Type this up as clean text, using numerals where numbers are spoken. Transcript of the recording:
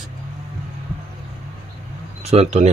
ส่วนตัวนี้